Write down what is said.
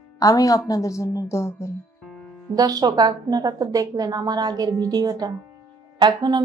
আমিও আপনাদের জন্য দোয়া করি। দর্শক, আপনারা তো দেখলেন আমার আগের ভিডিওটা। এখন আমি